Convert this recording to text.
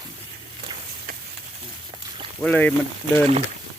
ก็เลยมาเดิน